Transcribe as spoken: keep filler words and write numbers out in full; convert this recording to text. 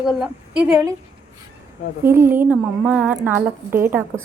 ಇದು ಹೇಳಿ. ಇಲ್ಲಿ ನಮ್ಮಮ್ಮ ನಾಲ್ಕು ಡೇಟ್ ಹಾಕಿಸ್.